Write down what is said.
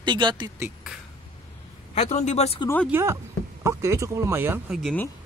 3 titik. Headroom di baris kedua aja oke, cukup lumayan kayak gini.